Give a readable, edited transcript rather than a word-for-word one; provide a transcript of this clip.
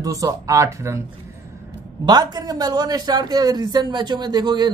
208 run. बात करेंगे Melbourne star के रिसेंट मैचों में देखोगे।